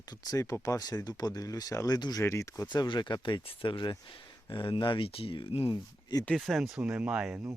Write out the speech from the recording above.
Тут цей попався, йду подивлюся, але дуже рідко. Це вже капець, це вже навіть, ну, іти сенсу немає. Ну.